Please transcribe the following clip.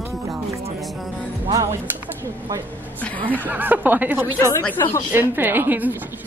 Cute dogs today. Wow, this is actually quite Why Should we just like each in pain?